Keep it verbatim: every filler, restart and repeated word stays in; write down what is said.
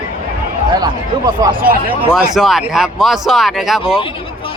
ได้ล่ะคือบ่สอด บ่สอดครับบ่สอดนะครับผม